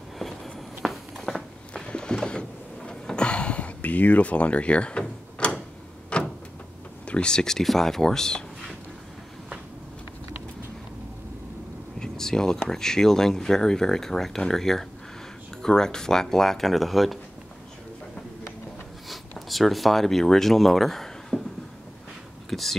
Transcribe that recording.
Beautiful under here. 365 horse. You can see all the correct shielding, very, very correct under here. Correct flat black under the hood. Certified to be original motor. You could see